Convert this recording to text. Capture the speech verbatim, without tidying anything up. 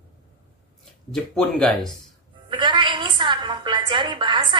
Jepun, guys. Negara ini sangat mempelajari bahasa.